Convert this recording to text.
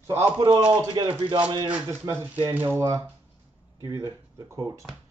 So I'll put it all together for you, Dominator. Just message Dan. He'll give you the quote.